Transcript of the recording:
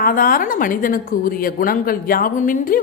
சாதாரண மனிதனுக்கு உரிய குணங்கள் யாவுமின்றி.